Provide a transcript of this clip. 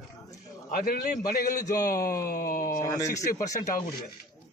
ಅದರಲ್ಲಿ ಮನೆಗಳಲ್ಲಿ 60% ಆಗ್ಬಿಟ್ಟಿದೆ.